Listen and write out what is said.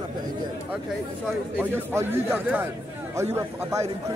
Again. Okay, so are you that type? Are you a abiding Christian?